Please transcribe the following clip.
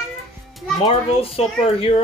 Marvel Superhero.